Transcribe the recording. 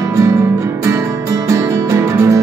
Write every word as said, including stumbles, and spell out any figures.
(no speech)